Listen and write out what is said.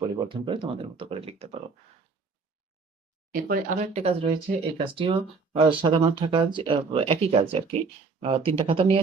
পরিবর্তন করে তোমাদের মতো করে লিখতে পারো। এরপরে আরো একটা কাজ রয়েছে, এই কাজটিও সাদামাটা কাজ, একই কাজ আর কি। তিনটা খাতা নিয়ে।